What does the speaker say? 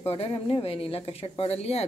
Powder हमने vanilla custard powder लिया।